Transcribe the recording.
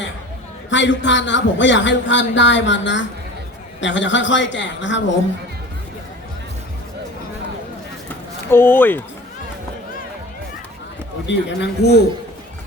ให้ทุกท่านนะครับผมก็อยากให้ทุกท่านได้มันนะ แต่เขาจะค่อยๆแจกนะครับผม โอ้ย โอ้ดีกันทั้งคู่